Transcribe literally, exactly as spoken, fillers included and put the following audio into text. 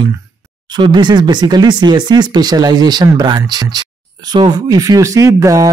So this is basically C S E specialization branch. So if you see the